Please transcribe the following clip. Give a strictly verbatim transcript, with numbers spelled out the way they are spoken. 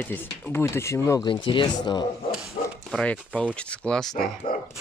Будет очень много интересного. Проект получится классный.